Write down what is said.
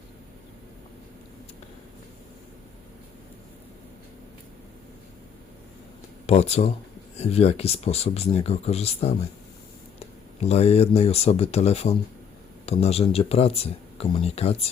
Po co i w jaki sposób z niego korzystamy? Dla jednej osoby telefon to narzędzie pracy, komunikacji.